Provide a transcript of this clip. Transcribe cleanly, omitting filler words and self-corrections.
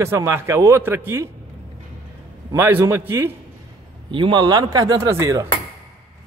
Essa marca, outra aqui, mais uma aqui e uma lá no cardan traseiro, ó.